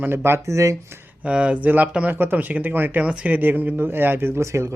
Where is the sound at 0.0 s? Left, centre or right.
Right.